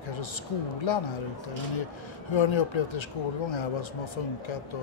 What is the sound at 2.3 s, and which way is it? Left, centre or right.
Speech, left.